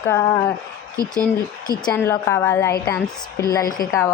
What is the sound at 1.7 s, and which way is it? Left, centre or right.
Speech, centre.